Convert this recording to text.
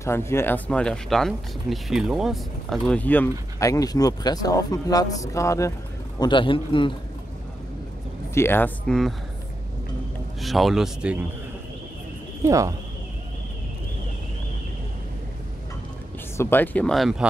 Dann hier erstmal der Stand, nicht viel los. Also hier eigentlich nur Presse auf dem Platz gerade und da hinten die ersten Schaulustigen. Ja. Sobald hier mal ein paar